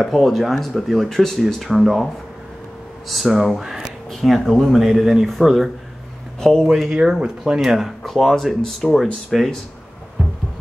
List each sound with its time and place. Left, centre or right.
0.0 s speech: centre
3.1 s speech: centre
4.1 s speech: centre
4.7 s speech: centre
7.0 s speech: centre
8.0 s speech: centre